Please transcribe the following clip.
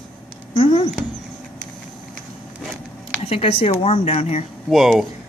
I think I see a worm down here. Whoa.